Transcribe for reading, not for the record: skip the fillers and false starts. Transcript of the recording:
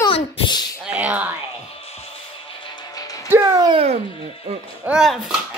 On. Damn!